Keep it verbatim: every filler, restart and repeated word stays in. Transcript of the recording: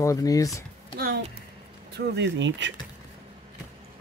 I'll open these. No, two of these each.